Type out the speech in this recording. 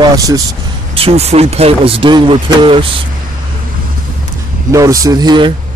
Washes, 2 free paintless ding repairs. Notice in here,